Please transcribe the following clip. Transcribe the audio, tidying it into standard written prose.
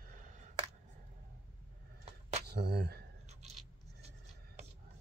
So.